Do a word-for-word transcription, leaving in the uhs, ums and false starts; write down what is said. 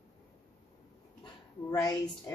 raised